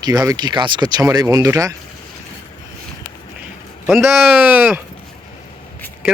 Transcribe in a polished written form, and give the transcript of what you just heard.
কিভাবে কি কাজ করছে আমার এই বন্ধুটা। বন্ধু।